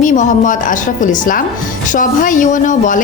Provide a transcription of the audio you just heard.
মোহাম্মদ আশরাফুল ইসলাম। সভায় ইউএনও বলেন।